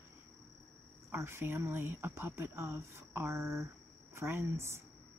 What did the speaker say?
our family, a puppet of our friends.